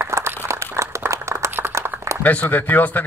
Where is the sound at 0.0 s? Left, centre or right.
Right.